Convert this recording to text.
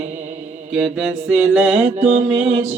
কেঁদেছিলে তুমি।